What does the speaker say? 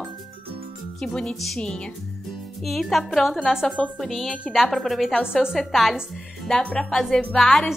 Que bonitinha. E tá pronta a nossa fofurinha, que dá pra aproveitar os seus retalhos, dá pra fazer várias